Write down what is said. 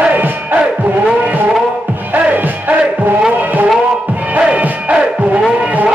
Hey, hey, oh, oh, hey, hey, oh, oh, hey, hey, oh, oh.